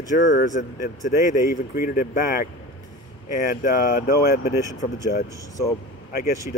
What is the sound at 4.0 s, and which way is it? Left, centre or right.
Speech, left.